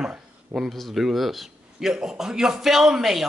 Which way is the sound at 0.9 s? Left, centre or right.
Centre.